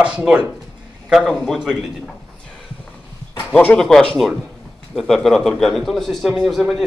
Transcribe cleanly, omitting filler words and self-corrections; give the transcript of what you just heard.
H0. Как он будет выглядеть? Ну а что такое H0? Это оператор Гамильтона системы невзаимодействия.